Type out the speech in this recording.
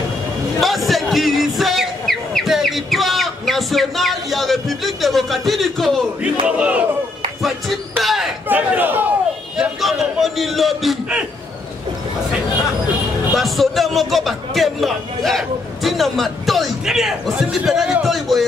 Basécuriser territoire national ya République démocratique du Congo. Fatshi be yango bomoni lobi basoda moko bakemba ntina matoi, osimbi mpena litoi boye.